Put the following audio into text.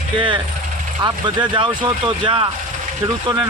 કે આપ બધે જાઓ છો તો જ્યાં ખેડૂતોને.